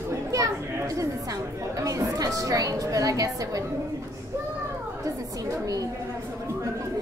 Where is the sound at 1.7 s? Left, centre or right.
Right.